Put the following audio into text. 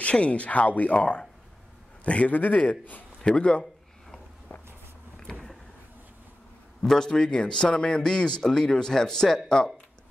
Change how we are. Now here's what they did. Here we go. Verse 3 again. Son of man, these leaders have set up